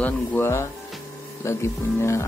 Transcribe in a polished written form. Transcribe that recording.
Gue lagi punya